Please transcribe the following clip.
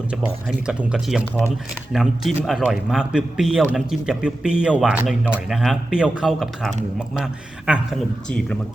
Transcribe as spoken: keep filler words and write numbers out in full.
จะบอกให้มีกระทงกระเทียมพร้อมน้ำจิ้มอร่อยมากเปรี้ยวๆน้ำจิ้มจะเปรี้ยวๆหวานหน่อยๆนะฮะเปรี้ยวเข้ากับขาหมูมากๆอ่ะขนมจีบเรามา